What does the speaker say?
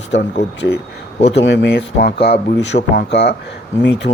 অবস্থান করছে। প্রথমে মেষ ফাঁকা, বৃষ ফাঁকা, মিথুন।